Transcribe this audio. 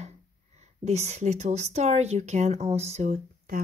This little star, you can also tap.